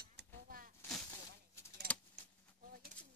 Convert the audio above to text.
เพราะว่า